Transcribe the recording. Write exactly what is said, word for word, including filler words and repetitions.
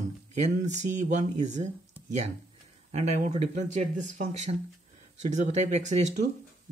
N C one is n, and I want to differentiate this function. So it is of type x raised to.